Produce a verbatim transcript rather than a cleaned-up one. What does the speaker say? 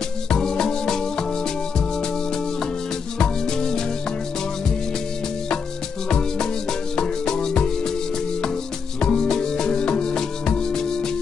All is loneliness here for me, loneliness here for me, loneliness.